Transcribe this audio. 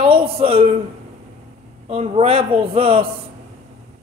Also unravels us.